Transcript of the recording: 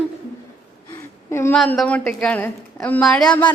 ഉമ്മ അന്തം മുട്ടിക്കാണ്. ഉമ്മാടി ഞാൻ.